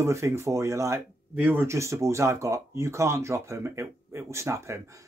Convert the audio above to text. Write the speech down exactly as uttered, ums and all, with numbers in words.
Another thing for you, like the other adjustables I've got, you can't drop them, it, it will snap them.